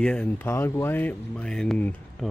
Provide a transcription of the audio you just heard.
Hier in Paraguay, mein